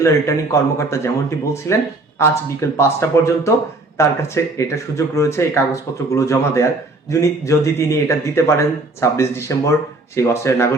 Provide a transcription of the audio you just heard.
Returning কর্মকর্তা যেমনটি বলছিলেন, আজ বিকেল 5টা পর্যন্ত তার কাছে এটা সুযোগ রয়েছে এই কাগজপত্রগুলো জমা দেওয়ার। যদি তিনি এটা দিতে পারেন 26 ডিসেম্বর সেই অস্ট্রেলিয়ার নাগরিক।